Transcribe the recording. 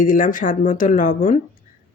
দিলাম স্বাদ মতো লবণ।